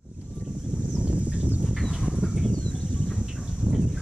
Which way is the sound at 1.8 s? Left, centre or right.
Centre.